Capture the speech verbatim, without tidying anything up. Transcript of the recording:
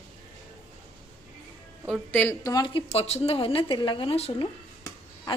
ওর তেল তোমার কি পছন্দ হয় না তেল লাগানো? শোনো। আর।